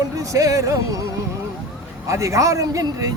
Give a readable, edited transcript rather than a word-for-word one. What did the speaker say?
ஒன்று சேரும். அதிகாரம் என்று.